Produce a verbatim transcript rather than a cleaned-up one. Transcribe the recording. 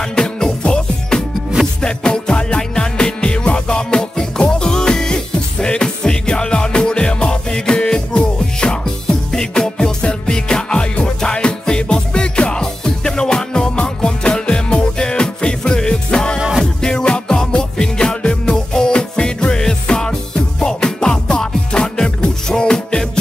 And them no fuss. Step out a line and then the ragamuffin cuss. Sexy girl, I know them a fi get Russian. Big up yourself because your time fi bust because them no want no man come tell them how them fi flex on. The ragamuffin girl, them no how fi dress on. Bumper fat and them push out them.